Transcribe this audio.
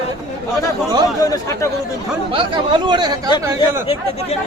গরু তুলছো, 60টা গরু তুলছো। দেখতে দেখে।